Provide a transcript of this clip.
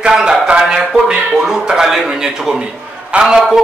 Kan ka taa ɲɛ komi olu tagalen don ɲɛ cogo min, an ka ko.